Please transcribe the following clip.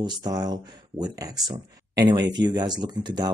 style with Axon. Anyway, if you guys looking to